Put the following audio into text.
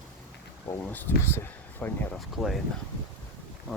Повністю все, фанера вклеєна.